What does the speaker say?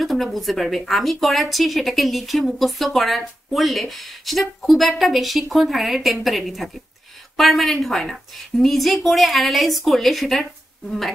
তোমরা বুঝতে পারবে। আমি করাচ্ছি সেটাকে লিখে মুখস্থ করলে সেটা খুব একটা বেশিক্ষণ থাকে না, টেম্পোরারি থাকে, পার্মানেন্ট হয় না। নিজে করে অ্যানালাইজ করলে সেটা।